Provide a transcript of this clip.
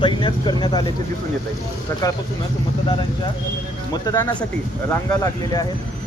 तैनात करण्यात आल्याचे दिसून येत आहे. सकाळपासूनच मतदारांच्या मतदानासाठी रांगा लागलेल्या आहेत.